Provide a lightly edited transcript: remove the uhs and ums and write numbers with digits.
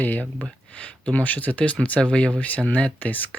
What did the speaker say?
Якби. Думав, що це тиск, але це виявився не тиск.